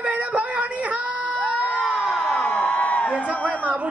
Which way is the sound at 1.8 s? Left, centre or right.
Right.